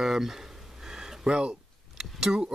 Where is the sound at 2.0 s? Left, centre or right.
Centre.